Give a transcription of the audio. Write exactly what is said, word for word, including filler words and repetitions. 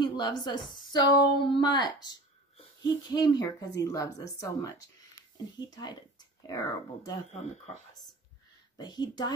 He loves us so much. He came here 'cause he loves us so much. And he died a terrible death on the cross. But he died.